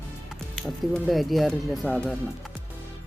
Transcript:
കത്തി കൊണ്ട് അരിയാറില്ല സാധാരണ.